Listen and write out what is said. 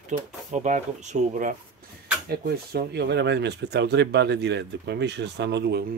Opaco sopra. E questo io veramente mi aspettavo tre barre di LED, qua invece stanno due.